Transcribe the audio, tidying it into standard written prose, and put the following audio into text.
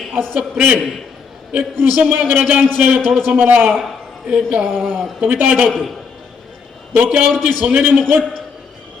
आजचं प्रेम, एक कुसुमाग्रजांचं थोडंसं मला एक कविता आठवते. डोक्यावरती सोनेरी मुकुट.